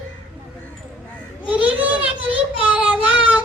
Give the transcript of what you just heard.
விருதுநகரி பேரந்தார்.